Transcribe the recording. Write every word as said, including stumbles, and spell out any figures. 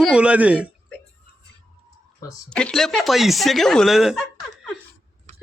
બોલે છે? કેટલે પૈસે કેમ બોલે છે?